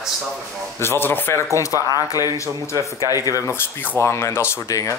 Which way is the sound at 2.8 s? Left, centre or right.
Right.